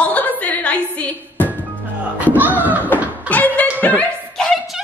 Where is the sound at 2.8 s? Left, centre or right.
Left.